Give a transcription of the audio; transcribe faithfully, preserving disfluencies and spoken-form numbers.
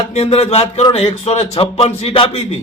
ની અંદર જ વાત કરો ને, એકસો ને છપ્પન સીટ આપી હતી.